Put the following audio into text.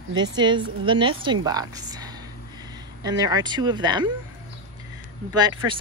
This is the nesting box, and there are two of them, but for